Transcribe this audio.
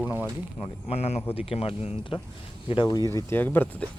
ಪೂರ್ಣವಾಗಿ ನೋಡಿ, ಮಣ್ಣನ್ನು ಹೊದಿಕೆ ಮಾಡಿದ ನಂತರ ಗಿಡವು ಈ ರೀತಿಯಾಗಿ ಬರ್ತದೆ.